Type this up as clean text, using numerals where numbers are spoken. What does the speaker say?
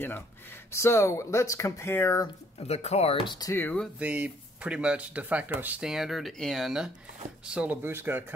You know. So let's compare the cards to the pretty much de facto standard in Sola Busca.